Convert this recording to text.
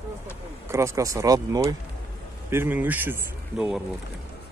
Краскасы родной, 1300 доллар болот экен.